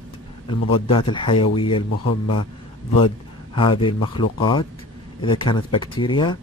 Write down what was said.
المضادات الحيوية المهمة ضد هذه المخلوقات إذا كانت بكتيريا.